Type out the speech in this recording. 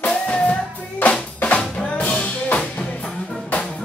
Let me.